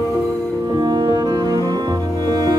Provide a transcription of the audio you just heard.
(no speech)